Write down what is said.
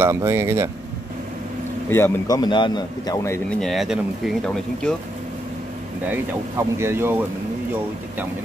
Làm thôi nghe cả nhà. Bây giờ mình có mình nên cái chậu này thì nó nhẹ cho nên mình khiêng cái chậu này xuống trước, mình để cái chậu thông kia vô rồi mình mới vô chất trồng cho.